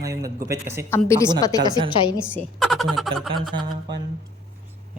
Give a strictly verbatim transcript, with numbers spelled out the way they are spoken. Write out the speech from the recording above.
Yung naggupit kasi Ang bilis ako pati kasi nagkalkal. Chinese eh. Ako nagkalkal sa kwan.